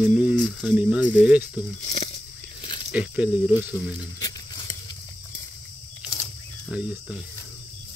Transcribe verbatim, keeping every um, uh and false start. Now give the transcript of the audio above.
En un animal de esto es peligroso, miren. Ahí está.